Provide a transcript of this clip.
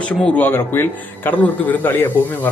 வருஷமும் உருவாகிற புயல் கடலூருக்கு விருந்தாளி எப்பவுமே.